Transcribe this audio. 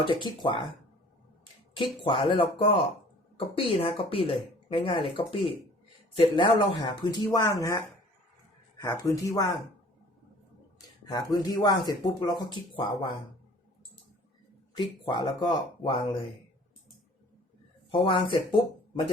จะคลิกขวา คลิกขวาแล้วเราก็ copy นะฮะ copy เลย ง่ายๆเลย copy เสร็จแล้วเราหาพื้นที่ว่างนะฮะ หาพื้นที่ว่าง หาพื้นที่ว่างเสร็จปุ๊บเราก็คลิกขวาวาง คลิกขวาแล้วก็วางเลย พอวางเสร็จปุ๊บมันจะ